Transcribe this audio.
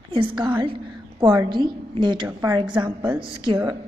Is called quadrilateral. For example, square.